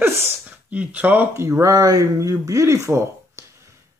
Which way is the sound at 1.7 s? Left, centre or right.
Right.